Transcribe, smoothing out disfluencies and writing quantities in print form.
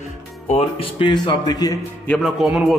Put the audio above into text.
और स्पेस आप देखिए, ये अपना कॉमन।